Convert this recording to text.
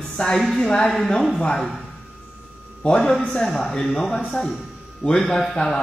Sair de lá ele não vai. Pode observar, ele não vai sair. Ou ele vai ficar lá.